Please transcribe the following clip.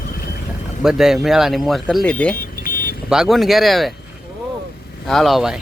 બધાએ મેળાની મોજ કરી લીધી. ભાગવું ને ઘેરે હવે? હાલો ભાઈ.